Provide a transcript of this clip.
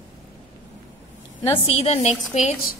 Now see the next page.